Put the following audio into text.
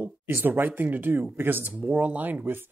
is the right thing to do because it's more aligned with